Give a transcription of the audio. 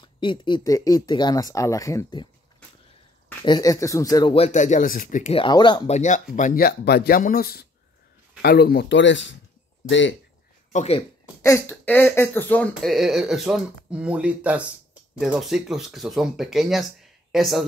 Y te ganas a la gente. Este es un cero vuelta, ya les expliqué. Ahora vayámonos a los motores de... Ok, estos son mulitas de dos ciclos que son pequeñas. Esas.